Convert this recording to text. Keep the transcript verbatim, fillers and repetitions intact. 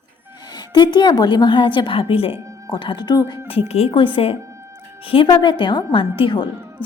তেতিয়া বলি মহাৰাজে ভাবিলে, কথাটোতো ঠিকেই কৈছে। সেইবাবে তেওঁ মান্তি হ'ল।